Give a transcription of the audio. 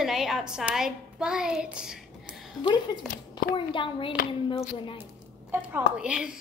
Night outside, but what if it's pouring down raining in the middle of the night? It probably is.